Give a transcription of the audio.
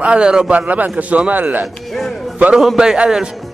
Adeero, baarlamaanka Somaliland faruhun bay adeer.